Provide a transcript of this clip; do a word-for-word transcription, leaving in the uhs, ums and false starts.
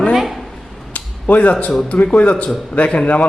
মানে কই যাচ্ছ তুমি, কই যাচ্ছ? দেখেন যে আমার।